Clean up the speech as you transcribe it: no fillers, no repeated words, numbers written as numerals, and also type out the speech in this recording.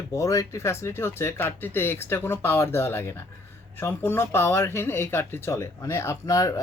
বড় একটি ফ্যাসিলিটি হচ্ছে কার্ডটিতে এক্সট্রা কোনো পাওয়ার দেওয়া লাগে না, সম্পূর্ণ পাওয়ারহীন এই কার্ডটি চলে। মানে আপনার